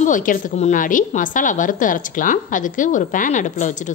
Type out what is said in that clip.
வைக்கிறதுக்கு முன்னாடி மசாலா வறுத்து அரைச்சிக்கலாம். அதுக்கு ஒரு பேன் அடுப்பில் வச்சுட்டு.